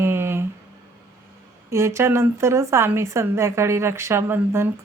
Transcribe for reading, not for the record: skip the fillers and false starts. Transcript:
याच्यानंतरच आम्ही संध्याकाळी रक्षाबंधन.